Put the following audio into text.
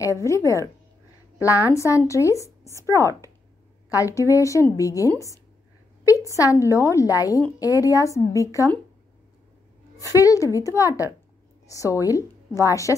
Everywhere. Plants and trees sprout. Cultivation begins. Pits and low-lying areas become filled with water. Soil washes.